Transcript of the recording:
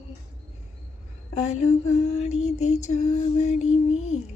ಅಲುಗಾಡಿದೆ ಚಾವಡಿ.